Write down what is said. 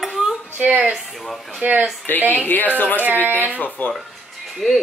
Cheers. You're welcome. Cheers. Thank you. He has so much to be thankful for.